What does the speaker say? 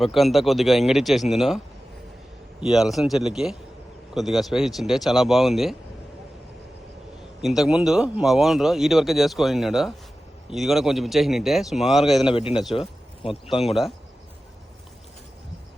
పక్కంతా కొద్దిగా ఇంగడిచ్చేసింది. ఈ అలసం చెట్లకి కొద్దిగా స్పేస్ ఇచ్చింటే చాలా బాగుంది. ఇంతకుముందు మా ఓనరు వీటి వరకే చేసుకొని ఉన్నాడు. ఇది కూడా కొంచెం ఇచ్చేసింటే సుమారుగా ఏదైనా పెట్టిండొచ్చు మొత్తం కూడా.